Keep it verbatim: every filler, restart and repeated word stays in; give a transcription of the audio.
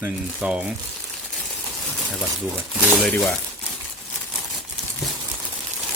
หนึ่งสอง เดี๋ยวก่อนดูก่อนดูเลยดีกว่า